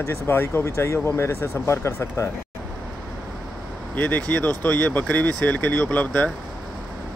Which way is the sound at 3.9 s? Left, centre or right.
Centre.